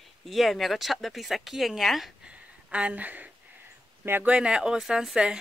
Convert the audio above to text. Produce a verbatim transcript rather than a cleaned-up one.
Yeah, me I go chop the piece of cane, yeah. And me I go in the house and say,